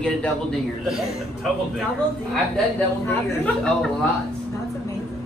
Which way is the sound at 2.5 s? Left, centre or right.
Centre.